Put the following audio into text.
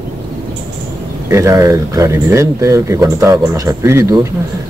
Era el clarividente, el que conectaba con los espíritus.